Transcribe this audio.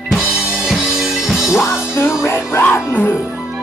What's the Red Riding Hood?